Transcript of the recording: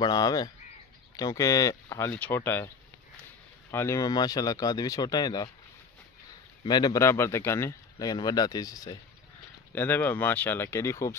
بݨاوے، کیونکہ حالی چھوٹا ہے۔ حالی میں ماشاءاللہ قد وی چھوٹا ہے ایندا، میݙے برابر تے کائنی، لیکن وݙا تھیسی سہی۔ ݙیہدے پئے ماشاءاللہ کیݙی خوبصورت۔